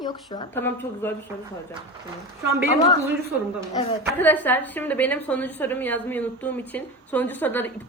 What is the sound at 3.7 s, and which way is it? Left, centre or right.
Speech, centre.